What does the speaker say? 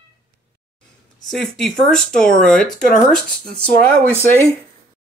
Safety first, or it's gonna hurt. That's what I always say.